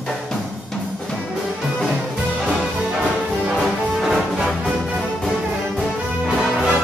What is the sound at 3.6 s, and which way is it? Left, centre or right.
Music, centre.